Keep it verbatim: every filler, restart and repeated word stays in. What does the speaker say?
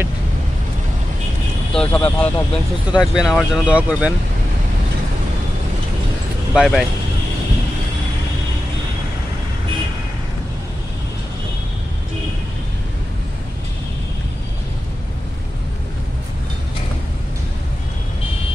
তো সবাই ভালো থাকবেন, সুস্থ থাকবেন, আমার জন্য দোয়া করবেন। Bye bye.